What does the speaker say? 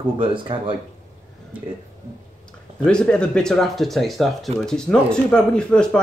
But it's kind of like, yeah. There is a bit of a bitter aftertaste afterwards. It's not too bad when you first bite.